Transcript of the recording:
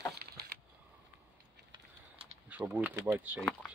И что будет рубать шейку.